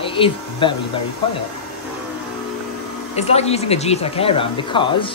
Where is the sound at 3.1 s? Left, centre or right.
Centre.